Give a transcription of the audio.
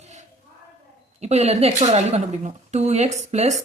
இப்போ இதுல இருந்து எக்ஸோட வேல்யூ கண்டுபிடிக்கணும். 2x plus.